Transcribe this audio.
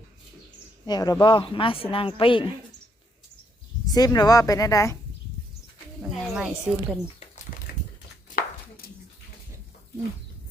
แล้วหรอบ่มาสินั่งปิ้ง ซิมหรือว่าเป็นอะไร มันยังไม่ซิมเพิ่น